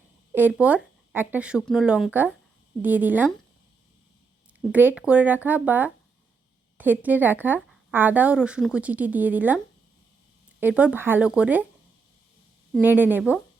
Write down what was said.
এরপর একটা শুকনো লঙ্কা দিয়ে দিলাম। গ্রেট করে রাখা বা থেতলে রাখা আদা ও রসুন কুচিটি দিয়ে দিলাম। এরপর ভালো করে নেড়ে নেব।